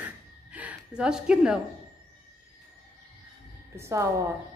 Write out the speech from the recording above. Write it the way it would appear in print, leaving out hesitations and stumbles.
Mas eu acho que não. Pessoal, ó.